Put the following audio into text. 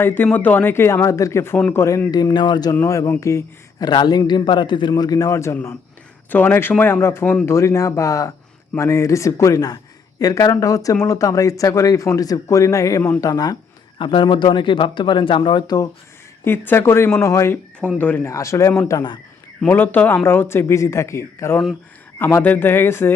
ইতিমধ্যে অনেকেই আমাদেরকে ফোন করেন ডিম নেওয়ার জন্য এবং কি রানিং ডিম পাড়া তিতির মুরগি নেওয়ার জন্য। তো অনেক সময় আমরা ফোন ধরি না বা মানে রিসিভ করি না। এর কারণটা হচ্ছে মূলত আমরা ইচ্ছা করেই ফোন রিসিভ করি না এমনটা না। আপনার মধ্যে অনেকেই ভাবতে পারেন যে আমরা হয়তো ইচ্ছা করেই মনে হয় ফোন ধরি না, আসলে এমনটা না। মূলত আমরা হচ্ছে বিজি থাকি, কারণ আমাদের দেখা গেছে।